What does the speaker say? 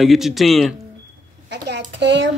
Get your 10. I got 10.